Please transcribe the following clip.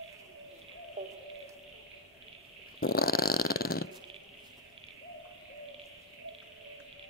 (no speech)